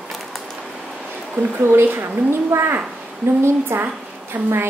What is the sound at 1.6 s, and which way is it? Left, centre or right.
A woman's voice, right.